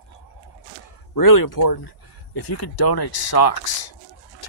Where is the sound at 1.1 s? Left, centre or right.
Left.